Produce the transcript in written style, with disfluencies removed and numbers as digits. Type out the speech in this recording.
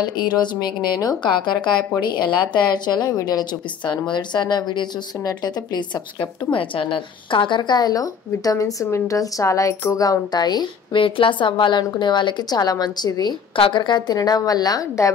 ఈరోజు మీకు నేను కాకరకాయ పొడి ఎలా తయారు చేయాలో వీడియోలో చూపిస్తాను. మొదటిసారి నా వీడియో చూస్తున్నట్లయితే please subscribe to my channel. కాకరకాయలో vitamins, minerals చాలా ఎక్కువగా ఉంటాయి. వెయిట్ లాస్ అవ్వాలనుకునే వాళ్ళకి చాలా మంచిది. కాకరకాయ తినడం వల్ల